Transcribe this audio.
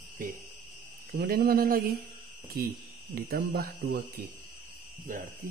P. Kemudian mana lagi? Q ditambah 2Q. Berarti